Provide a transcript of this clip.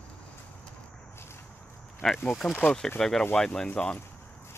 All right, well, come closer because I've got a wide lens on.